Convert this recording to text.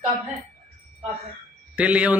कब है? कब है? तेल लिया।